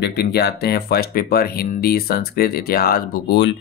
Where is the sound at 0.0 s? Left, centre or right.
Left.